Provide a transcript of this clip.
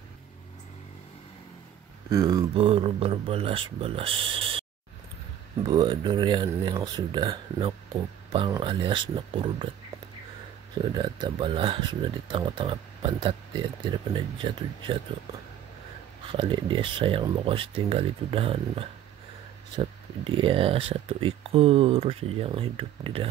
Nombor berbelas-belas. Buah durian yang sudah nokupang alias nokurudot. Sudah tabalah, sudah di tengah-tengah pantat dia, tidak pandai jatuh-jatuh. Kali dia sayang mau kasi tinggal itu dahan bah. Sebab dia satu ekor saja yang hidup di dahan.